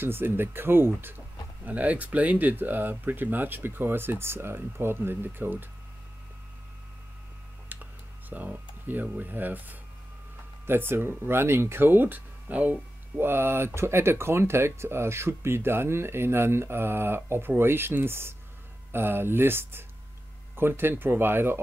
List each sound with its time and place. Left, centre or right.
0.0 s speech: right
7.7 s computer keyboard: right
9.2 s speech: right
13.2 s speech: right